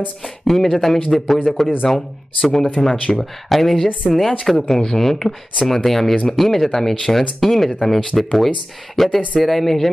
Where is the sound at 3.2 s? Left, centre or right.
Centre.